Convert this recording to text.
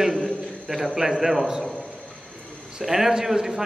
That applies there also. So energy was defined.